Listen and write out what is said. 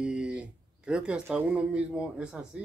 Y creo que hasta uno mismo es así.